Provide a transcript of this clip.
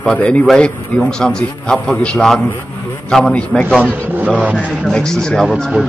But anyway, die Jungs haben sich tapfer geschlagen, kann man nicht meckern. Nächstes Jahr wird es wohl